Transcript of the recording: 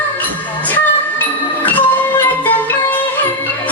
ชักคงและจะไม่เห็น